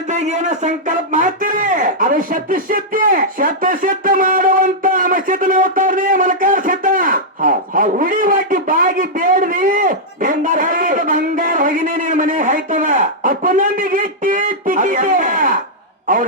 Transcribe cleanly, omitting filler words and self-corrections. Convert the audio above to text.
ಏನ ಸಂಕಲ್ಪ ಮಾಡ್ತೀರಿ, ಅದು ಶತ ಸಿದ್ಧಿ. ಶತ ಸಿದ್ಧ ಮಾಡುವಂತ ಅಮಸಿದ್ಧನ ಅವತಾರನೇ ಮಲಕಾರ ಸಿದ್ಧ. ಉಡಿ ಒಡ್ಡಿ ಬಾಗಿ ಬೇಡ್ರಿ ಬಂಗಾರ. ಬಂಗಾರ ಹೋಗಿನೇ ನಿನ್ ಮನೆ ಹಾಯ್ತದ. ಅಪ್ಪನಂಬಿಗೆ ಇಟ್ಟಿ ಟಿಕೆಟ್. ಅವ್ರ.